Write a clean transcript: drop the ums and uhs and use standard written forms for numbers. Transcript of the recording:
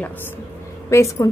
ఇలా వస్తుంది. వేసుకుంటే.